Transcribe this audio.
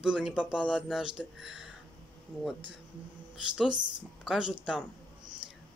Было не попало однажды. Вот. Что скажут там?